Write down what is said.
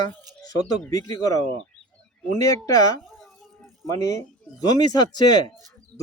শতক বিক্রি করা। উনি একটা মানে জমি চাচ্ছে।